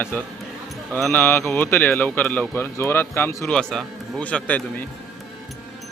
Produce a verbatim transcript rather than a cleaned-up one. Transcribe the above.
असत पण होतले लवकरात लवकर. जोरात काम सुरू असा, बघू शकताय तुम्ही.